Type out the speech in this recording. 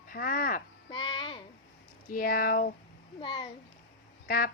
ภาพ เกี่ยว กับ